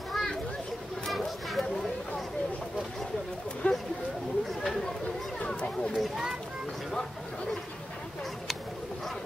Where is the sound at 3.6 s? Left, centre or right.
Left.